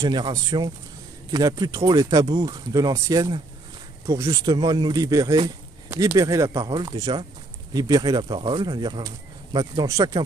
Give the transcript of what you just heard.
Génération qui n'a plus trop les tabous de l'ancienne pour justement nous libérer, libérer la parole déjà, libérer la parole. Maintenant, chacun.